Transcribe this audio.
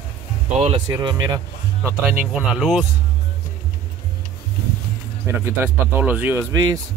Todo le sirve, mira, no trae ninguna luz. Mira, aquí traes para todos los USBs.